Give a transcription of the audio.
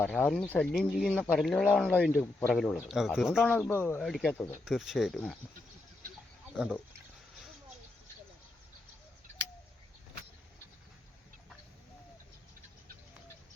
വരാലിന് ശല്യം ചെയ്യുന്ന പരലുകളാണല്ലോ അതിന്റെ പുറകിലുള്ളത്. അതുകൊണ്ടാണ് അടിക്കാത്തത്. തീർച്ചയായിട്ടും. കണ്ടോ?